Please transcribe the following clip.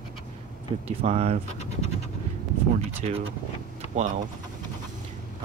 55, 42, 12.